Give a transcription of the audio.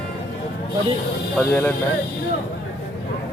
10,000 అండి.